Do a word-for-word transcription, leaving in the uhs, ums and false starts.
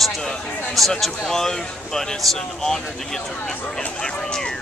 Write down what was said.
Uh, such a blow, but it's an honor to get to remember him every year.